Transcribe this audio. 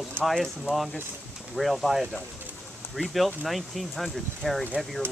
Highest and longest rail viaduct. Rebuilt in 1900 to carry heavier